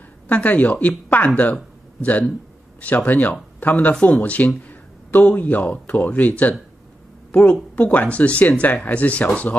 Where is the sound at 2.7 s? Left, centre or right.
Left.